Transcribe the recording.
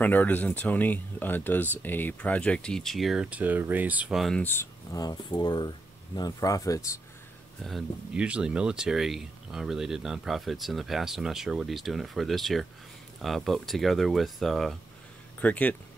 Friend Artisan Tony does a project each year to raise funds for nonprofits, usually military related nonprofits in the past. I'm not sure what he's doing it for this year, but together with Cricut.